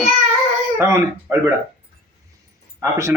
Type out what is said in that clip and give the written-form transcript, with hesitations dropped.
ತಗೊಂಡೆ, ಅಳ್ಬೇಡ. ಆಪರೇಷನ್.